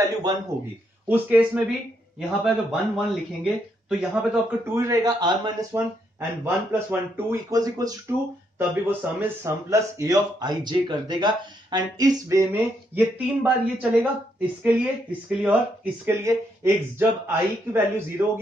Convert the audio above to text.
Value 1 होगी उस case में भी यहां पर अगर 1 1 लिखेंगे तो यहां पे तो आपका 2 ही रहेगा, r minus 1 and 1 plus 1 2 equals equals 2, तब भी वो sum is sum plus a of I j कर देगा। एंड इस वे में ये 3 बार ये चलेगा, इसके लिए, इसके लिए और इसके लिए। एक जब आई की वैल्यू 0 होगी।